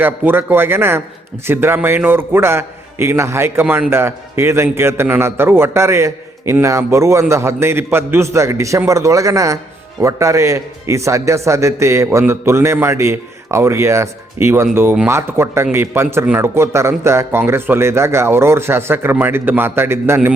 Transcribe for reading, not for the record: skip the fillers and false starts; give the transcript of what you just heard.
ಪೂರಕವಾಗೇನ ಸಿದ್ದರಾಮಯ್ಯನವರು ಕೂಡ ಈಗ ನಾ ಹೈಕಮಾಂಡ್ ಹೇಳ್ದಂಗೆ ಕೇಳ್ತೇನೆ ಅನ್ನತ್ತಾರು. ಒಟ್ಟಾರೆ ಇನ್ನು ಬರುವ ಒಂದು 15-20 ದಿವಸದಾಗ ಡಿಸೆಂಬರ್ದೊಳಗನ ಒಟ್ಟಾರೆ ಈ ಸಾಧ್ಯಾಸಾಧ್ಯತೆ ಒಂದು ತುಲನೆ ಮಾಡಿ ಅವ್ರಿಗೆ ಈ ಒಂದು ಮಾತು ಕೊಟ್ಟಂಗೆ ಈ ಪಂಚರು ನಡ್ಕೋತಾರಂತ ಕಾಂಗ್ರೆಸ್ ವಲಯದಾಗ ಅವ್ರವ್ರ ಶಾಸಕರು ಮಾಡಿದ್ದು ಮಾತಾಡಿದ್ನ ನಿಮ್ಮ.